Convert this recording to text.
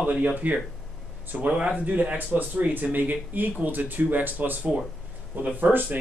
Up here. So what do I have to do to x plus 3 to make it equal to 2x plus 4? Well, the first thing